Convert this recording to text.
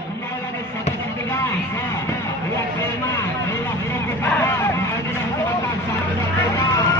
Kembali lagi 1-3. Lihat Firman, lihat fokus kembali tidak kesempatan 1, 2, 3.